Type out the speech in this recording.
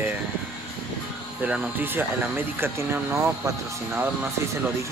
De la noticia, el América tiene un nuevo patrocinador, no sé si se lo dije.